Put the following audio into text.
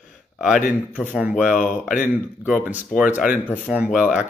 I didn't perform well. I didn't grow up in sports. I didn't perform well.